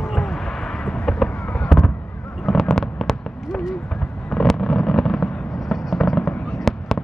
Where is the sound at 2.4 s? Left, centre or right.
Centre.